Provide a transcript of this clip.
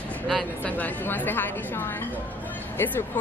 Not in the sunglasses. You want to say hi, Deshaun? It's recording.